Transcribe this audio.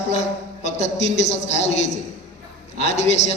आपलं फक्त 3 दिवसाच खायला घ्यायचं अधिवेशन.